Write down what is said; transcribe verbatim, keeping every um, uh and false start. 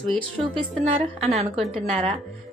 Sweets చూపిస్తున్నారు అని అనుకుంటున్నారా?